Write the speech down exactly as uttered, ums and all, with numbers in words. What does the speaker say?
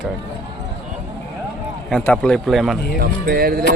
ఏం తప్పులు ఇప్పుడు ఏమన్నా?